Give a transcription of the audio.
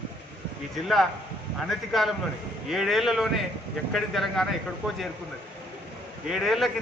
ఈ జిల్లా అనతి కాలంలోనే 7 ఏళ్లలోనే ఎక్కడి తెలంగాణ ఎక్కడికో చేరుకున్నది. 7 ఏళ్ల కింద.